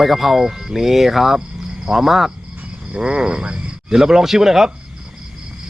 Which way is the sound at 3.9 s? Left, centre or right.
Centre.